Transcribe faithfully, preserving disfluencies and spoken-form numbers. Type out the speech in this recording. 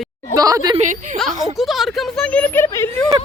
Daha demin. Lan okulda arkamızdan gelip gelip elliyor.